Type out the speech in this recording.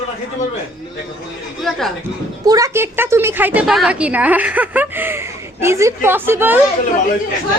পুরা কেকটা তুমি খাইতে পারবা কিনা? Is it possible?